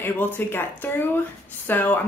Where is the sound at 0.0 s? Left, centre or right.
Left.